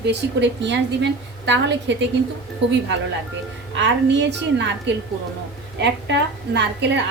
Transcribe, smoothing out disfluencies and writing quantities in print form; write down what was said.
বেশি করে পেঁয়াজ দিবেন, তাহলে খেতে কিন্তু খুবই ভালো লাগবে। আর নিয়েছি নারকেল কুড়োনো, একটা নারকেলের।